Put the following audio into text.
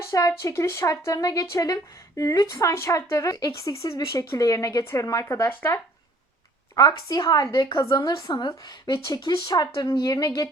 Arkadaşlar, çekiliş şartlarına geçelim. Lütfen şartları eksiksiz bir şekilde yerine getirelim arkadaşlar. Aksi halde kazanırsanız ve çekiliş şartlarını yerine